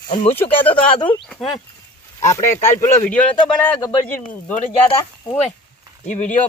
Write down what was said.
અને હું શું કહેતો હતો આ તું? આપણે કાલ પેલો વિડીયો નતો બનાવ્યો, ગબ્બરજી જોડે ગયા હતા? ઓય. એ વિડીયો.